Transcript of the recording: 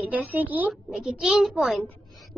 जैसे कि देखिए चेंज पॉइंट।